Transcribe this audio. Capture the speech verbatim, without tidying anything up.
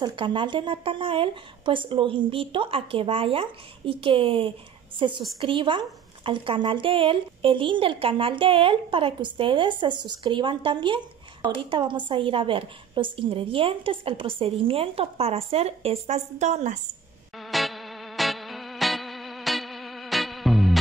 El canal de Natanael, pues los invito a que vayan y que se suscriban al canal de él, el link del canal de él para que ustedes se suscriban también. Ahorita vamos a ir a ver los ingredientes, el procedimiento para hacer estas donas.